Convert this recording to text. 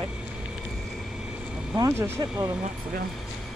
A bunch of shitload of months ago.